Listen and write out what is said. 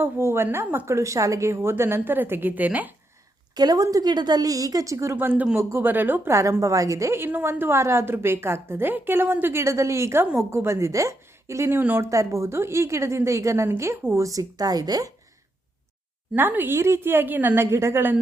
ಹೂವನ್ನು ಮಕ್ಕಳು ಶಾಲೆಗೆ ಹೋದ ನಂತರ ತೆಗಿತೇನೆ. ಕೆಲವೊಂದು ಗಿಡದಲ್ಲಿ ಈಗ ಚಿಗುರು ಬಂದು ಮೊಗ್ಗು ಬರಲು ಪ್ರಾರಂಭವಾಗಿದೆ. ಇನ್ನು ಒಂದು ವಾರ ಆದರೂ ಬೇಕಾಗ್ತದೆ. ಕೆಲವೊಂದು ಗಿಡದಲ್ಲಿ ಈಗ ಮೊಗ್ಗು ಬಂದಿದೆ. ಇಲ್ಲಿ ನೀವು ನೋಡ್ತಾ ಇರಬಹುದು, ಈ ಗಿಡದಿಂದ ಈಗ ನನಗೆ ಹೂವು ಸಿಗ್ತಾ ಇದೆ. ನಾನು ಈ ರೀತಿಯಾಗಿ ನನ್ನ ಗಿಡಗಳನ್ನು